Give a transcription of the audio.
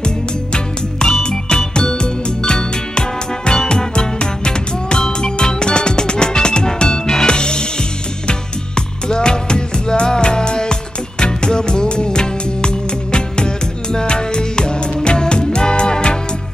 Love is like the moon at night.